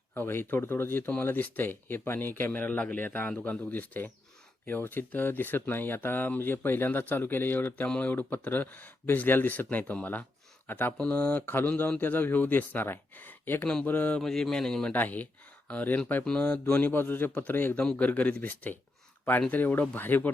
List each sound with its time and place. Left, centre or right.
0.1 s speech: left
10.9 s speech: centre
14.2 s a man's voice: centre
14.9 s speech: left
17.7 s speech: centre